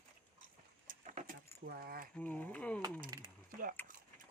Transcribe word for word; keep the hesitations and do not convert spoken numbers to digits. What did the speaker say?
ครับตัว อืม